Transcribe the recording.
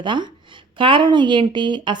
కదా. కారణం ఏంటి?